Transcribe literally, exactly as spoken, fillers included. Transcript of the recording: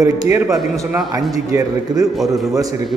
Gear பார்த்தீங்கன்னு சொன்னால் அஞ்சு கியர் இருக்குது, ஒரு ரிவர்ஸ் இருக்குது.